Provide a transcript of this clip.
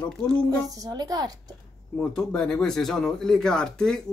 Troppo lunga. Queste sono le carte. Molto bene, queste sono le carte.